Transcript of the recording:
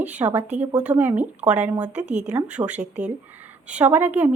সবার থেকে প্রথমে আমি কড়াইয়ের মধ্যে দিয়ে দিলাম সর্ষের তেল। সবার আগে আমি